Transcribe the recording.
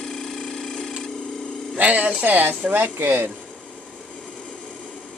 That's the record.